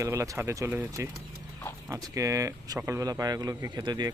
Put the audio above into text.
বিকেলবেলা ছাদে চলে এসেছি। আজকে সকালবেলা পায়রাগুলোকে খেতে দিয়ে।